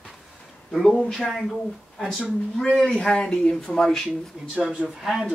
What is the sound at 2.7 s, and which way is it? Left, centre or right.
Speech, centre.